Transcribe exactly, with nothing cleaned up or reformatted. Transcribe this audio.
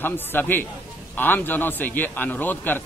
हम सभी आम जनों से ये अनुरोध करते।